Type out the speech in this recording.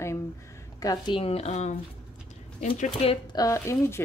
I'm cutting intricate images.